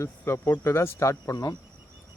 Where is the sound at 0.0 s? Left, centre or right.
Left.